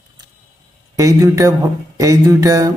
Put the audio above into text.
এই দুইটা।